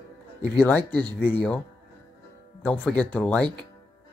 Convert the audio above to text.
If you like this video, don't forget to like,